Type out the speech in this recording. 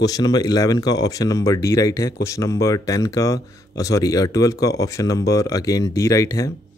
Question number 11 का option number D right है। Question number 10 का, सॉरी 12 का option number again D right है।